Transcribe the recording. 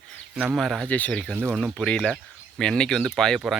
நம்ம ராஜேஸ்வரிக்கு வந்து ஒன்றும் புரியல, என்னைக்கு வந்து பாய போகிறாங்க.